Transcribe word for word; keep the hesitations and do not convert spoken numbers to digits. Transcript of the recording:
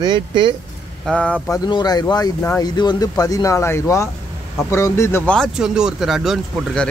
Rate பதினோராயிரரூவா. நான் இது வந்து பதினாலாயிரரூவா. அப்புறம் வந்து இந்த வாட்ச் வந்து ஒருத்தர் அட்வான்ஸ் போட்டிருக்காரு.